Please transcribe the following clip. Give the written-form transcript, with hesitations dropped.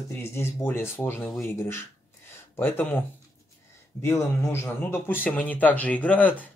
Здесь более сложный выигрыш. Поэтому белым нужно, ну, допустим, они также играют.